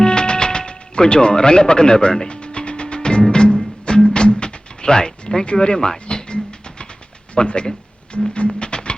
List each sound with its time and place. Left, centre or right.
0.0 s music: left
5.5 s speech: left
6.1 s a sound: left
7.3 s speech: left
8.5 s music: left